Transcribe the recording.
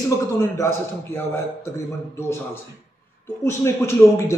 इस वक्त उन्होंने ड्रा सिस्टम किया हुआ है तकरीबन 2 साल से, तो उसमें कुछ लोगों की।